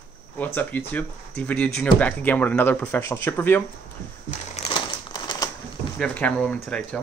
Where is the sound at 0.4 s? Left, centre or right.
Centre.